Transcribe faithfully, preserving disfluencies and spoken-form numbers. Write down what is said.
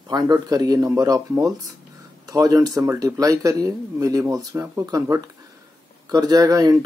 Find out करिए number of moles, thousand से multiply करिए, मिली मोल्स में आपको कन्वर्ट कर जाएगा।